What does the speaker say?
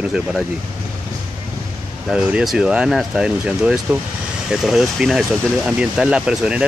Observar allí. La Veeduría Ciudadana está denunciando esto. El Trofeo Espina, gestor ambiental, la personera.